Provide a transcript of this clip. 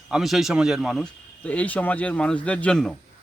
আমি সেই সমাজের মানুষ। তো এই সমাজের মানুষদের জন্য।